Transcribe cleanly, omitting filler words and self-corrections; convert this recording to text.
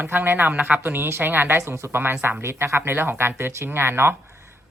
ค่อนข้างแนะนำนะครับ ตัวนี้ใช้งานได้สูงสุดประมาณ 3 ลิตรนะครับในเรื่องของการเตือนชิ้นงานเนาะ